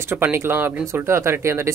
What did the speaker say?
பண்ணிக்கலாம் அப்படின்னு சொல்லிட்டு அத்தாரிட்டி அந்த.